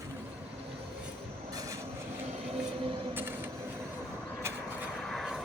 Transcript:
(no speech)